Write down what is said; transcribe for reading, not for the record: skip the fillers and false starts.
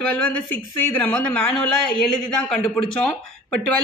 12 வந்து 6. இது நம்ம வந்து மேனுவலாக எழுதி தான் கண்டுபிடிச்சோம். இப்போ 12.